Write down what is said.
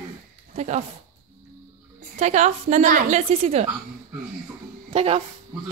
Take it off. Take it off. No, no, no. Let Sissy do it. Take it off.